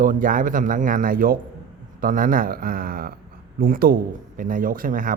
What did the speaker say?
โดนย้ายไปสำนักงานนายก ตอนนั้นอ่ะ ลุงตู่เป็นนายกใช่ไหมครับ